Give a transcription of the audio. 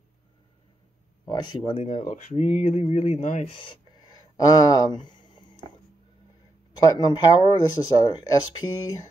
Oh, I see one in there that looks really, really nice. Platinum Power. This is our SP.